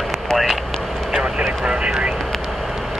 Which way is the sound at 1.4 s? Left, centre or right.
Right.